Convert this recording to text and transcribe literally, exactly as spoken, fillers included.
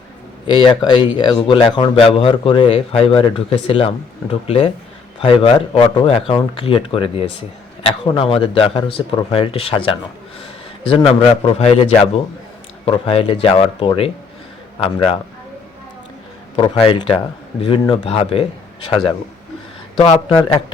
এই এই Google account ব্যবহার করে ফাইবারে ঢুকেছিলাম, ঢুকলে fibre auto account create করে দিয়েছে। এখন আমাদের দরকার হচ্ছে প্রোফাইলটি সাজানো। এজন্য আমরা প্রোফাইলে যাব। প্রোফাইলে যাওয়ার পরে আমরা প্রোফাইলটা বিভিন্নভাবে সাজাবো। তো আপনার একটা।